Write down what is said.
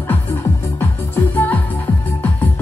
Aku cinta.